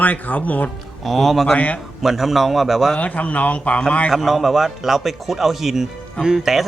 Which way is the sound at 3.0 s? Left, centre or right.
Left.